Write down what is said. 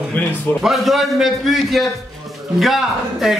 Vazhdojmë me pyetjet nga e.